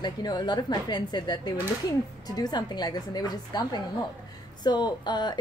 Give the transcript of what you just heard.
Like, you know, a lot of my friends said that they were looking to do something like this and they were just dumping the milk. So